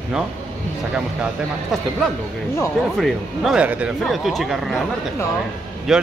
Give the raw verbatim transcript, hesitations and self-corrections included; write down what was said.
¿No? Sacamos cada tema. ¿Estás temblando o qué? No. ¿Tienes frío? No, vea que tienes frío, tú, chicarrona del norte. No. Joder. Yo.